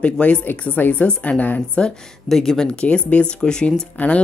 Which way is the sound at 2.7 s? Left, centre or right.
Left.